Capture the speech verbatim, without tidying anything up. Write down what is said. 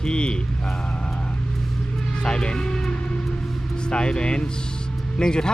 ที่ strike range strike range หนึ่งจุดห้า